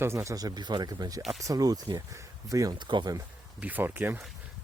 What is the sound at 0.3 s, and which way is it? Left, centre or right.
Speech, right.